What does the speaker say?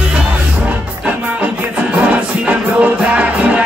Te már úgy értsük, a szívem rózsák.